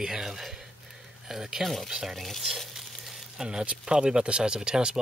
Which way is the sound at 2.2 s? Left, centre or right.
Centre.